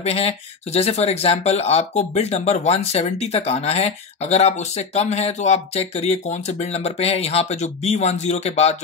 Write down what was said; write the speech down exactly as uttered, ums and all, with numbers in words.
पे हैं। तो जैसे फॉर एग्जांपल आपको build number one seventy तक आना है, अगर आप उससे कम है तो आप चेक करिए कौन से बिल्ड नंबर पे है। यहाँ पे जो B one zero के बाद।